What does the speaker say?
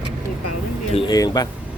ถือเป๋านักเรียน ถือเองปะ